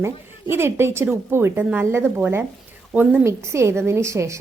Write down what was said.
ഇതിട്ട് ഇച്ചിരി ഉപ്പ് ഇട്ട് നല്ലതുപോലെ ഒന്ന് മിക്സ് ചെയ്തതിന് ശേഷം.